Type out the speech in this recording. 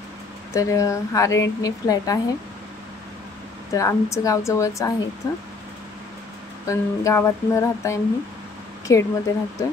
तर हा रेंटने फ्लॅट आहे. तर आमचं गाव जवळच आहे इथं, पण गावात न राहता आम्ही खेडमध्ये राहतोय.